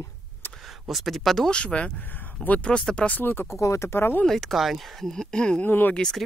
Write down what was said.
Господи, подошвы. Вот просто прослойка какого-то поролона и ткань. Ну, ноги искривлены.